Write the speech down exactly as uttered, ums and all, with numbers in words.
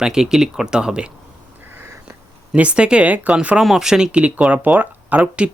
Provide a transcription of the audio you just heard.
আপনাকে ক্লিক করতে হবে। নিচ থেকে কনফার্ম অপশানে ক্লিক করার পর আরেকটি।